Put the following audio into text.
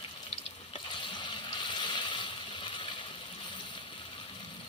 (no speech)